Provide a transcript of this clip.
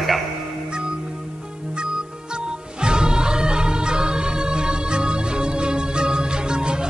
Lungdam.